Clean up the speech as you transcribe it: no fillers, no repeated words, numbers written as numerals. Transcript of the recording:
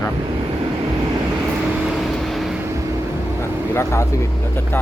ครับ อยู่ราคาสวิตแล้วจัดการ